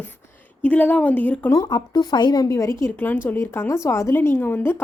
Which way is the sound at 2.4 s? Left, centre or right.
Left.